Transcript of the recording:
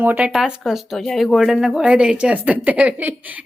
मोठा टास्क असतो, ज्यावेळी गोल्डनला गोळ्या द्यायच्या असतात त्यावेळी.